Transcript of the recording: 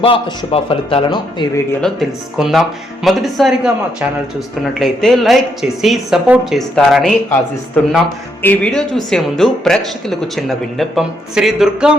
అశుభ ఫలితాలను ఈ వీడియోలో తెలుసుకుందాం. మొదటిసారిగా మా ఛానల్ చూస్తున్నట్లయితే లైక్ చేసి సపోర్ట్ చేస్తారని ఆశిస్తున్నాం. ఈ వీడియో చూసే ముందు ప్రేక్షకులకు చిన్న విన్నపం. శ్రీ దుర్గా